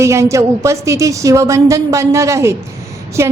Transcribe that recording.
यांच्या उपस्थितीत शिवबंधन बांधणार आहेत.